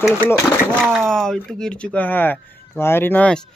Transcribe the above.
चलो चलो, वाह ये तो गिर चुका है, वेरी नाइस।